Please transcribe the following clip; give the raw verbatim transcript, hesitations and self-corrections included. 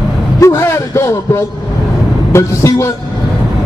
You had it going, brother. But you see what?